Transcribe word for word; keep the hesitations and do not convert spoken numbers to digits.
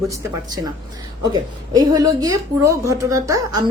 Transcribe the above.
বুঝতে পারছি না। ওকে, এই হলো গিয়ে পুরো ঘটনাটা। আমরা।